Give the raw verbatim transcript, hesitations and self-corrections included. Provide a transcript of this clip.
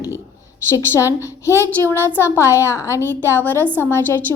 शिक्षण हे जीवनाचा पाया आणि त्यावरच समाजाची.